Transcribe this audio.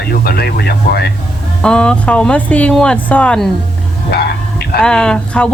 อยู่ก็เลยบ่อยากปล่อย อ๋อ เขามาสี่งวดซ้อน จ้ะ เขา